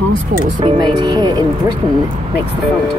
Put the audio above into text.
Passports to be made here in Britain makes the front.